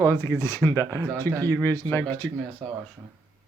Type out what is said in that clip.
18 yaşında. Zaten Çünkü 20 yaşından küçük. sokağa çıkma yasağı var şu an.